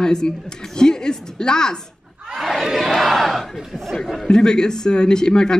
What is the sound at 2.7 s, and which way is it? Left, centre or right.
Crowd, centre.